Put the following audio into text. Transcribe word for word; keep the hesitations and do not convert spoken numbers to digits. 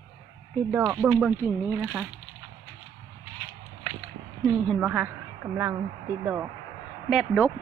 ติดดอกเบิ่งเบิ่งกิ่งนี้นะคะ นี่เห็นบ่คะกำลังติดดอก แบบดก